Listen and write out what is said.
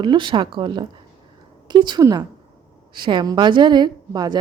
বলল শাকওয়ালা। কিছু না, শ্যামবাজারের বাজার।